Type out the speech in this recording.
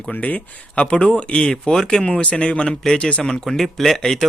అనుకోండి, అప్పుడు ఈ 4K movies అనేవి మనం ప్లే చేసామనుకోండి, ప్లే అయితే.